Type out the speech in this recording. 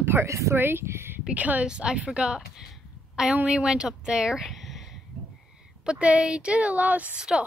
Part 3 because I forgot. I only went up there. But they did a lot of stuff.